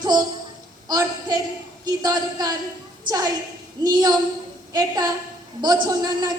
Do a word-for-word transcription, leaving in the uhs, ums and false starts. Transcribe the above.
হোক, অর্থের কি দরকার চাই নিয়ম, এটা বোঝো না।